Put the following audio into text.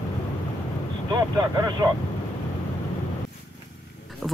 Стоп, так, хорошо.